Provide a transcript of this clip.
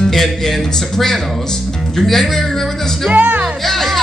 In Sopranos. Do anybody remember this? No? Yes! Yeah.